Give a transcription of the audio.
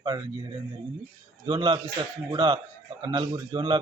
ఏర్పాటు చేయడం జరిగింది. జోనల్ ఆఫీసర్స్ని కూడా ఒక నలుగురు జోనల్.